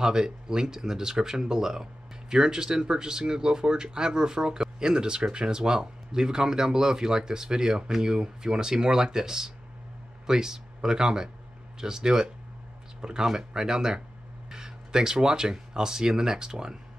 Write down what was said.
Have it linked in the description below. If you're interested in purchasing a Glowforge, I have a referral code in the description as well. Leave a comment down below if you like this video and if you want to see more like this. Please put a comment. Just do it. Just put a comment right down there. Thanks for watching. I'll see you in the next one.